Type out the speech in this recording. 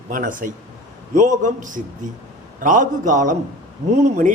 வனசை. யோகம் சித்தி. ராகு காலம் 3 மணி.